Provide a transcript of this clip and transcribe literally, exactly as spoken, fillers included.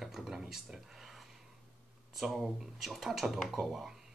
programisty, co cię otacza dookoła.